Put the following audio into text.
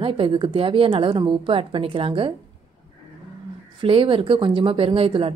இப்போ இதுக்கு தேவையான அளவு நம்ம உப்பு ஆட் பண்ணிக்கலாங்க. ஃப்ளேவருக்கு கொஞ்சமாக பெருங்காயத்தூள் ஆட்.